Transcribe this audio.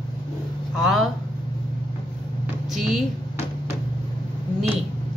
ع، جي، ني.